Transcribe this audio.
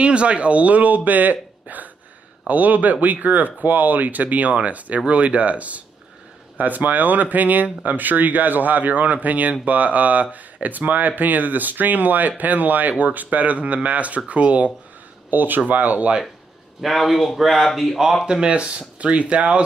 Seems like a little bit weaker of quality, to be honest. It really does. That's my own opinion. I'm sure you guys will have your own opinion, but it's my opinion that the Streamlight pen light works better than the Mastercool ultraviolet light. Now we will grab the Optimus 3000.